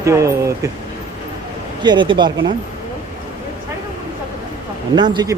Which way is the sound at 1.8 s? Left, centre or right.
Centre.